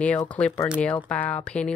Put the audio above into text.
Nail clipper, nail file, penny.